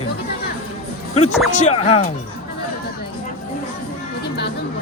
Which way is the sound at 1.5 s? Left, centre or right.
Centre.